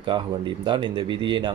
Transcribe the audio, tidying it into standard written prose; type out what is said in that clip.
வேண்டியும் தான் இந்த விதியை நாங்கள்.